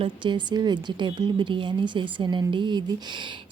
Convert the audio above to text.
వచ్చేసి వెజిటేబుల్ బిర్యానీ చేశానండి. ఇది.